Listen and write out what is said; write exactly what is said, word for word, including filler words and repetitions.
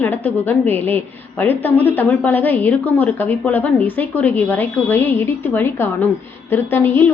நடத்துகுகன் வேலே. பழுத்தமுது தமிழ்ப்பலகை இருக்குமொரு கவிப்புலவன் இசைக்குறுகி வரைக்குகையை இடித்துவழி காணும். திருத்தணியில்.